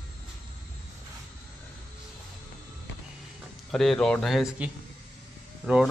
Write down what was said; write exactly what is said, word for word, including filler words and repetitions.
और ये रॉड है इसकी, रॉड।